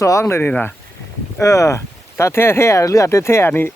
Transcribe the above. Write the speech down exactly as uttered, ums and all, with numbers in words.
สองเลยนี่นะ เออถ้าแท้ๆเลือดแท้ๆนี่